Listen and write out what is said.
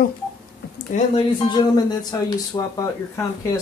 And ladies and gentlemen, that's how you swap out your Comcast.